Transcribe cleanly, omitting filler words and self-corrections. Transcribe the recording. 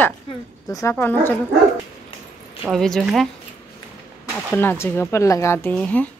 दूसरा पहनो चलो। तो अभी जो है अपना जगह पर लगा दिए हैं।